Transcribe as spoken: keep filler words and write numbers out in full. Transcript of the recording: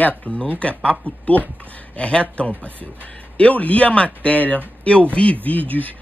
Reto, nunca é papo torto, é retão, parceiro. Eu li a matéria, eu vi vídeos.